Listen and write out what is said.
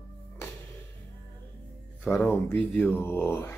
Farò un video.